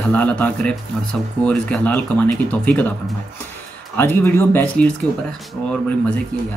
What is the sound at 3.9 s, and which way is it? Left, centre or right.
Speech, centre.